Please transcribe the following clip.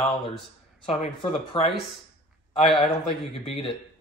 So, I mean, for the price, I don't think you could beat it.